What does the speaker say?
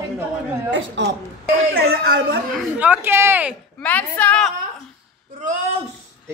Is op. Kleine Albert. Oké, mensen. Roos.